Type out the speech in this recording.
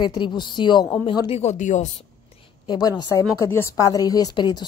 Retribución, o mejor digo Dios. Bueno, sabemos que Dios Padre, Hijo y Espíritu.